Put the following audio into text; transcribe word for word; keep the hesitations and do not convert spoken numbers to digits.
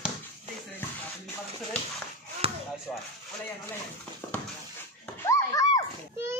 Nice one. Wala yan, wala yan.